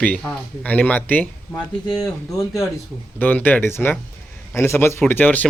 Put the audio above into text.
हां. आणि माती? मातीचे 2 ते 2.5 फूट. 2 ते 2.5 ना? आणि समज पुढच्या वर्षी.